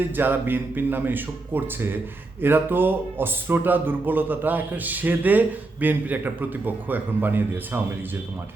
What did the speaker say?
যারা বিএনপির নামে এসব করছে, এরা তো অস্ত্রটা, দুর্বলতাটা একটা সেদে বিএনপির একটা প্রতিপক্ষ এখন বানিয়ে দিয়েছে আওয়ামী লীগ যেহেতু মাঠে।